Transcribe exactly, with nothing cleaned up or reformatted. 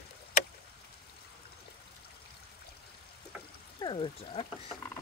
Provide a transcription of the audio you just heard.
Hello, ducks.